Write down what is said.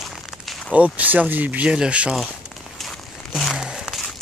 Observez bien le char.